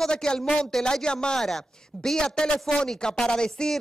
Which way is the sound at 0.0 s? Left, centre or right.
Centre.